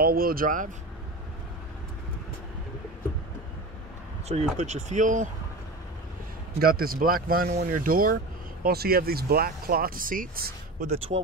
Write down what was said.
All-wheel drive. So you put your fuel. You got this black vinyl on your door. Also, you have these black cloth seats with the 12.